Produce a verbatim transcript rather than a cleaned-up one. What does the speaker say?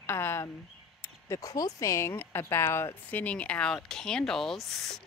Um, the cool thing about thinning out candles